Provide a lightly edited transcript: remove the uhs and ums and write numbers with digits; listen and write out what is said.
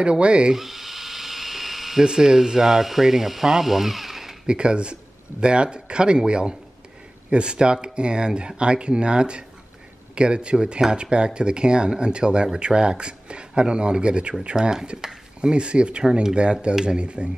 Right away, this is creating a problem because that cutting wheel is stuck and I cannot get it to attach back to the can until that retracts. I don't know how to get it to retract. Let me see if turning that does anything.